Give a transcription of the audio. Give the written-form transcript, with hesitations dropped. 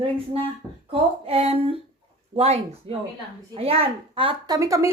Drinks na Coke and wine. Yo. Kami lang, bisita. Ayan. At kami-kami.